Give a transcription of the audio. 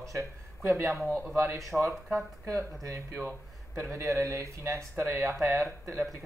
Qui abbiamo varie shortcut, ad esempio per vedere le finestre aperte, le applicazioni.